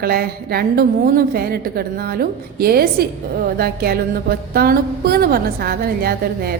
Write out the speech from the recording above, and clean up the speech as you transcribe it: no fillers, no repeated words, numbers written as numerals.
മക്കളെ, രണ്ടും മൂന്നും ഫാനിട്ട് കിടന്നാലും AC ഇതാക്കിയാലും ഒന്നും ഇപ്പോൾ തണുപ്പ് എന്ന് പറഞ്ഞ സാധനം ഇല്ലാത്തൊരു നേരം.